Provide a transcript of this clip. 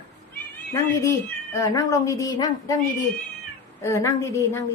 นั่งดีๆ เออ นั่งลงดีๆ นั่งดีๆ เออ นั่งดีๆ นั่ง